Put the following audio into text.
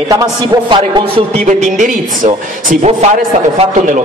Ma si può fare consultivo e di indirizzo, si può fare, è stato fatto nello